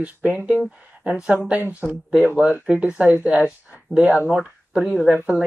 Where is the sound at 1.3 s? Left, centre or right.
Right.